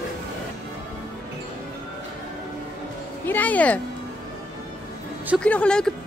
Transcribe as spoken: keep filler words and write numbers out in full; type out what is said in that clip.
Mireille, zoek je nog een leuke